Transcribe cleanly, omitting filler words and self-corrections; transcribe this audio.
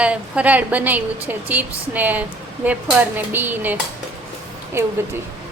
ફરાળ બનાવ્યું છે, ચિપ્સ ને વેફર ને બી ને એવું બધું.